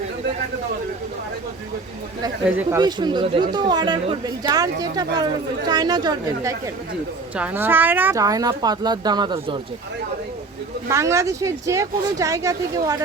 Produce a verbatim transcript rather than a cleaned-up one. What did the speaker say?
এই যে খুবই সুন্দর, দ্রুত কালেকশনগুলো দেখেন, খুব সুন্দর। অর্ডার করবেন যার যেটা ভালো লাগবে। চায়না জর্জেট দেখেন। জি, চায়না। সায়রা- চায়না পাতলা দানাদার জর্জেট। বাংলাদেশের যে কোনো জায়গা থেকে অর্ডার।